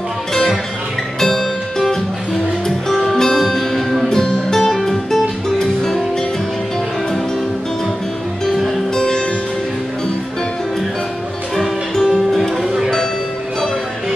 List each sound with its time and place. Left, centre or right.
0.3 s music: centre
4.1 s guitar: centre
5.6 s music: centre
8.5 s music: centre
8.9 s music: centre
11.9 s music: centre